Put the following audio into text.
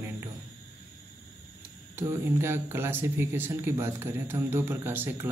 तो इनका क्लासिफिकेशन की बात करें तो हम दो प्रकार से।